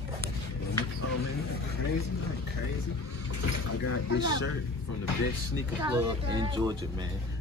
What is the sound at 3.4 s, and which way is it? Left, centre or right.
Speech, left.